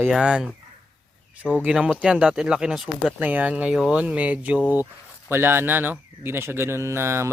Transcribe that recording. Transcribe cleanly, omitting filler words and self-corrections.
Ayan. So ginamot yan. Dati laki ng sugat na yan. Ngayon medyo wala na, no? Hindi na siya ganun na.